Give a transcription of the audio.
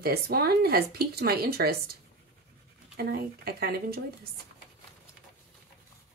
This one has piqued my interest, and I kind of enjoy this.